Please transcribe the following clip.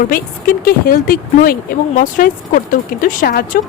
স্কিনকে healthy, glowing এবং moisturise করতেও কিন্তু সাহায্য।